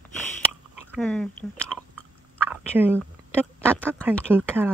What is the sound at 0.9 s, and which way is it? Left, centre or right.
Speech, centre.